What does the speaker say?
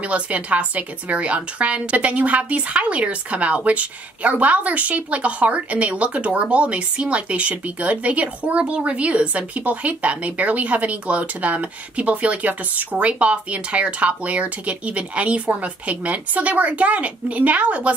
Is fantastic. It's very on trend. But then you have these highlighters come out, which are, while they're shaped like a heart and they look adorable and they seem like they should be good, they get horrible reviews and people hate them. They barely have any glow to them. People feel like you have to scrape off the entire top layer to get even any form of pigment. So they were, again, now it wasn't